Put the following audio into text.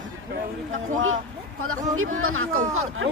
나 거기보다는 아까 오빠.